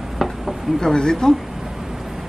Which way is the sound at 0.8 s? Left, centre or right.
Centre.